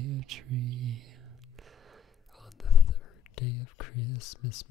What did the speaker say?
Tree. On the third day of Christmas.